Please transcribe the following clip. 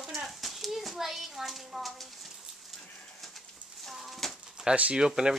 Open up. She's laying on me, Mommy. I see you open every.